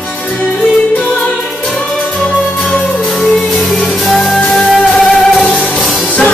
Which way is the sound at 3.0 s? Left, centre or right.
Centre.